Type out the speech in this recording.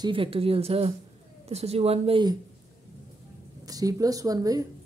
3 factorial छ। त्यसपछि 1 by 3 plus 1 by।